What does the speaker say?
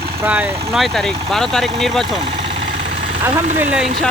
প্রায় 9 তারিখ, 12 তারিখ নির্বাচন। আলহামদুলিল্লাহ।